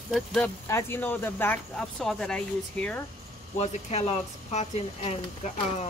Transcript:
As you know, the bag of salt that I use here was the Kellogg's Potting and